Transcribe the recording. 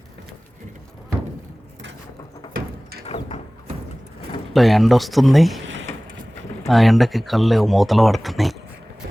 ఎండ వస్తుంది, ఆ ఎండకి కళ్ళు మూతలు పడుతున్నాయి.